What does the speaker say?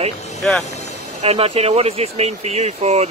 Yeah. And Martina, what does this mean for you for